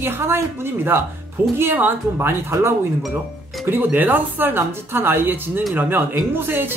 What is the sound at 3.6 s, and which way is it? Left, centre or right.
Speech, right.